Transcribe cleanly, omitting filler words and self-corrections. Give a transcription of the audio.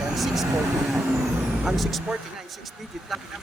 Ang 649. Ang 649, 6-digit lucky number.